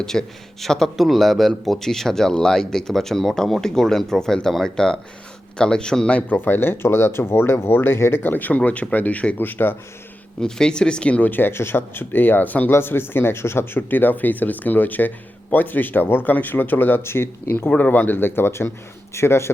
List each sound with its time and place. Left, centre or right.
0.0 s speech: centre
6.3 s speech: left
8.2 s a man's voice: left
10.4 s speech: centre
11.2 s speech: left
12.7 s speech: left
13.9 s a man's voice: left
17.0 s speech: left
17.7 s speech: left